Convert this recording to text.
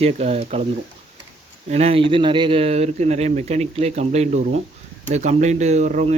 ஈஸியாக கலந்துரும். ஏன்னா இது நிறைய பேருக்கு நிறைய மெக்கானிக்லேயே கம்ப்ளைண்ட் வரும். இந்த கம்ப்ளைண்ட்டு வர்றவங்க.